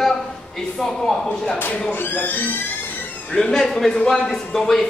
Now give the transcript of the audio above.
Et sentant approcher la présence de Baptiste, le maître Mezowan décide d'envoyer